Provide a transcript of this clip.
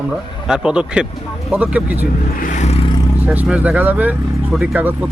আমরা। আর পদক্ষেপ? পদক্ষেপ কিছুই নেই, শেষমেশ দেখা যাবে সঠিক কাগজপত্র।